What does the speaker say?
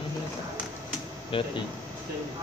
Dirty.